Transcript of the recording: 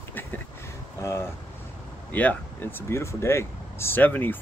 Yeah, it's a beautiful day. 74.